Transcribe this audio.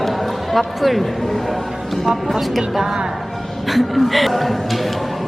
와플. 맛있겠다.